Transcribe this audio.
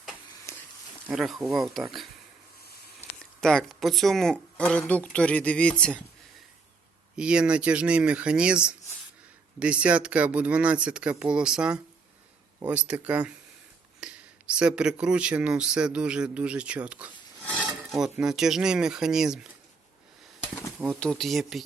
Рахував так. Так, по цьому редукторі, дивіться, є натяжний механізм. Десятка або дванадцятка полоса. Ось така. Все прикручено, все дуже-дуже чітко. От, натяжний механізм. Отут є.